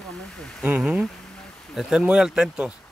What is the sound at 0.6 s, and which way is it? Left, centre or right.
Speech, centre.